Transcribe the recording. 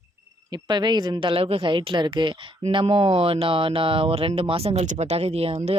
இப்போவே இது இந்த அளவுக்கு ஹைட்டில் இருக்குது. இன்னமும் நான் ஒரு 2 மாதம் கழித்து பார்த்தாக்க இது வந்து.